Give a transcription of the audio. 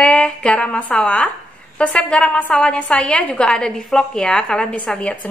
Garam masala. Resep garam masalanya saya juga ada di vlog ya, kalian bisa lihat.